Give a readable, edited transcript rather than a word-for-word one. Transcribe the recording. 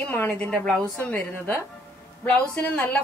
ആണ് ഇതിന്റെ ബ്ലൗസും വരുന്നത്. ബ്ലൗസിന് നല്ല